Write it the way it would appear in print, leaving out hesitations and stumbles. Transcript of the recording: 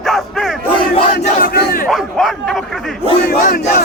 Justice! We want justice! We want democracy! We want justice!